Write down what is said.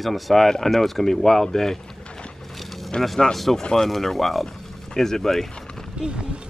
On the side. I know it's gonna be a wild day, and it's not so fun when they're wild, is it, buddy? Mm-hmm.